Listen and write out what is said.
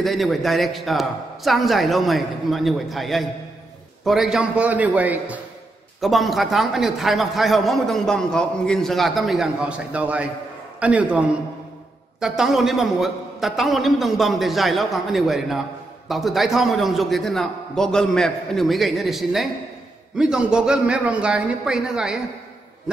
Tei aniu guay direct, chang zayloumei tei kumna aniu guay thay e. For example, aniu guay kabam khat thangc aniu thay mak thay how makmei tuang bam khou ngin chaga tamei ganv khou sei daw hei, aniu tuang tat tanglou ni bam, tat tanglou nimei tuang bam tei zaylou khang aniu guay rui na, taw thu daic thaumei tuang zuk tei thena Google Map aniu meic gayna rui sin e. Mi tuang Google Map ram gay ni mpeyna gay e.